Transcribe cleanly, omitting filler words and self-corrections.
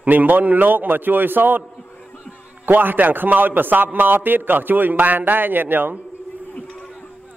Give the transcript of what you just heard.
និមន្តលោកមកជួយសូត្រ គាស់ទាំងខ្មោចប្រសពមកទៀតក៏ជួយមិនបានដែរញាតិញោម។